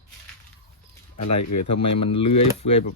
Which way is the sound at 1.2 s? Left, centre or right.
Left.